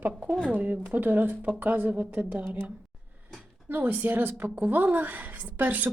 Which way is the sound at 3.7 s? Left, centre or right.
Right.